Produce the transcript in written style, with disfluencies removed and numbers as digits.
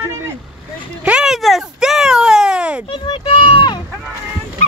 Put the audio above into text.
He's a steelhead! He's right there!